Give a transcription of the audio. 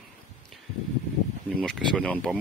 Немножко сегодня он помог.